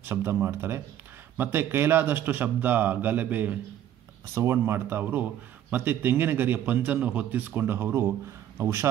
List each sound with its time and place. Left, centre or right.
0.0 s speech: right
4.4 s speech: right